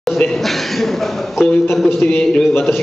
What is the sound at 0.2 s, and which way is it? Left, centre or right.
A man's voice, centre.